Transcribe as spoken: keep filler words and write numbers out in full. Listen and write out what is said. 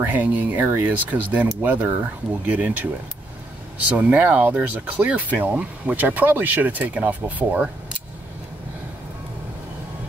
Overhanging areas, because then weather will get into it. So now there's a clear film, which I probably should have taken off before.